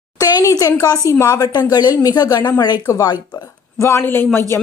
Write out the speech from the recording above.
தேனி, தென்காசி மாவட்டங்களில் மிக கனமழைக்கு வாய்ப்பு. வானிலை மையம்.